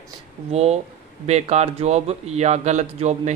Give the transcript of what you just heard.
वो बेकार जॉब या गलत जॉब नहीं।